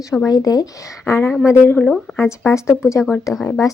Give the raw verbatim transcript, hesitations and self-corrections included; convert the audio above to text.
সবাই দেয়। আর আমাদের হলো আজ বাস্তু পূজা করতে হয়। বাস্তু।